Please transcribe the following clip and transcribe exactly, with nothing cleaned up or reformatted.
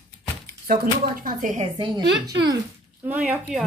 Só que eu não gosto de fazer resenha, gente. Hum, hum. Mãe, aqui, ó.